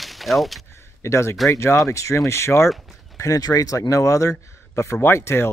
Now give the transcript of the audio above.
Elk, it does a great job, extremely sharp, penetrates like no other. But for whitetail,